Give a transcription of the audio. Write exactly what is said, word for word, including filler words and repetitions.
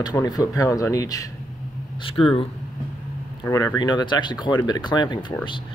twenty foot-pounds on each screw or whatever, you know, that's actually quite a bit of clamping force.